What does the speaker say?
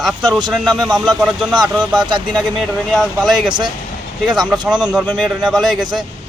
আফতার হোসেনের নামে মামলা করার জন্য 18 বা 4 দিন আগে মেয়েটা নিয়ে পালিয়ে গেছে, ঠিক আছে। আমরা সনাতন ধর্মের মেয়েটা নিয়ে পালিয়ে গেছে।